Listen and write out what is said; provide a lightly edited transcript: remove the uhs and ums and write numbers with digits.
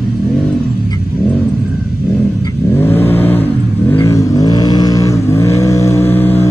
(no speech)